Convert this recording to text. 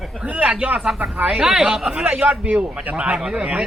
เพื่อยอด subscribe ใช่ เพื่อยอดวิว มันจะตายก่อนตรงเนี้ย